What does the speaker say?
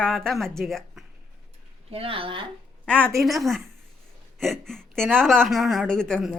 తర్వాత మజ్జిగ. తినాలా? తినాలా అని అడుగుతుంది.